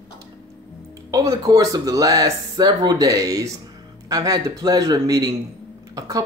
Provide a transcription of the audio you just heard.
Over the course of the last several days, I've had the pleasure of meeting a couple.